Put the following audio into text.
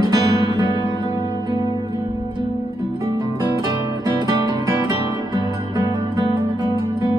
(no speech)